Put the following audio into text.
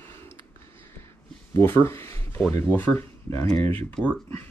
Woofer, ported woofer. Down here is your port.